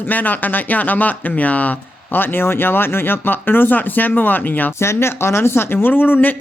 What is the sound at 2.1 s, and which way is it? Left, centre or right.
Speech, left.